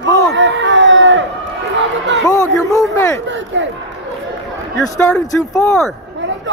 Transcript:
Boog. Boog, your movement. You're starting too far.